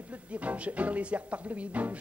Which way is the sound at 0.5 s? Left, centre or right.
Right.